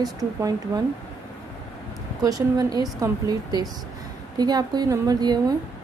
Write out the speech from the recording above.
2.1 Question 1 is complete this. ठीक है, आपको ये नंबर दिए हुए हैं।